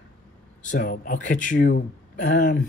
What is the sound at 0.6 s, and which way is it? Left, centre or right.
A man's voice, left.